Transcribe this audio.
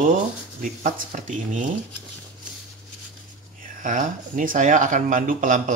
Lipat seperti ini. Ya, ini saya akan memandu pelan-pelan.